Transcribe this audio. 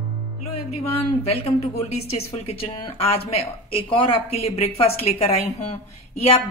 Hello everyone, welcome to Goldie's Tasteful Kitchen. आज मैं एक और आपके लिए ब्रेकफास्ट लेकर आई हूँ। ये आप